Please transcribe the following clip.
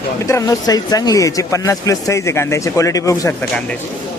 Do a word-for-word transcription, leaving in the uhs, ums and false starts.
मित्रांनो, साईज चांगली आहे याची, पन्नास प्लस साईज आहे कांद्याची. क्वालिटी बघू शकता कांद्याची.